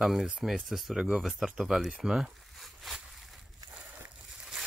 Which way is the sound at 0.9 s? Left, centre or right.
Centre.